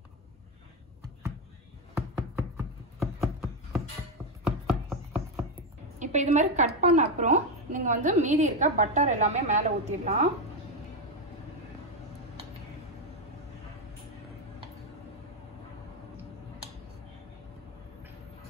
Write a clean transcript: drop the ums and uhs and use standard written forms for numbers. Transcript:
இப்போ இது மாதிரி கட் பண்ண அப்புறம் நீங்கள் வந்து மீதி இருக்க பட்டர் எல்லாமே மேலே ஊற்றிடலாம்.